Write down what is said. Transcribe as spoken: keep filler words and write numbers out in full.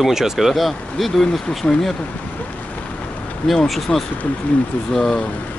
Участке, да? Да, здесь двойной сплошной нету. Мне вон шестнадцатую поликлинику за.